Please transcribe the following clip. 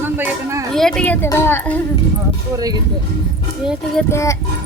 ಏಟಿಗೈತೆಡ? ಏಟಿಗೈತೆ.